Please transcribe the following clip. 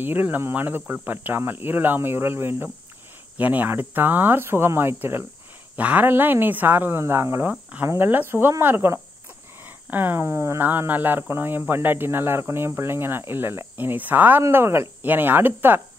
இருள் நம்ம மனதுக்குள் பற்றாமல் இருளாமை உரல் வேண்டும். என்னை அடுத்தார் சுகமாய்த்திடல். யாரெல்லாம் என்னை சார்ந்திருந்தாங்களோ அவங்கெல்லாம் சுகமாக இருக்கணும். நான் நல்லா இருக்கணும், என் பொண்டாட்டி நல்லா இருக்கணும், என் பிள்ளைங்க இல்லை இல்லை, என்னை சார்ந்தவர்கள், என்னை அடுத்தார்.